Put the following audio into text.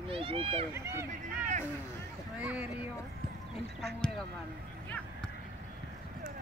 Soerio, Mwega mano.